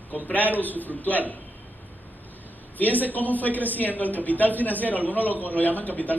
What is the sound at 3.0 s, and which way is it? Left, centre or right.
A woman's voice, left.